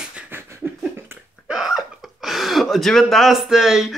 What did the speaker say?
O 19.